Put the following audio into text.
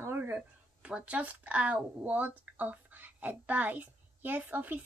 Order, but just a word of advice. Yes, officer.